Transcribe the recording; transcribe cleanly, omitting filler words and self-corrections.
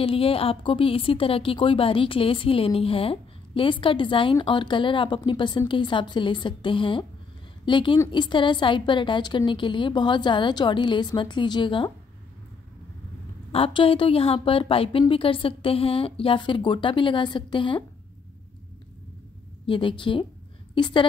के लिए आपको भी इसी तरह की कोई बारीक लेस ही लेनी है। लेस का डिज़ाइन और कलर आप अपनी पसंद के हिसाब से ले सकते हैं, लेकिन इस तरह साइड पर अटैच करने के लिए बहुत ज़्यादा चौड़ी लेस मत लीजिएगा। आप चाहे तो यहाँ पर पाइपिंग भी कर सकते हैं या फिर गोटा भी लगा सकते हैं। ये देखिए, इस तरह।